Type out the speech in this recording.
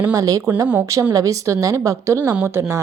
జన్మ లేకుండా మోక్షం లభిస్తుందని భక్తులు నమ్ముతున్నారు.